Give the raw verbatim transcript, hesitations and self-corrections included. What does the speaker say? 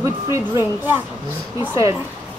With free drinks. Yeah. You said.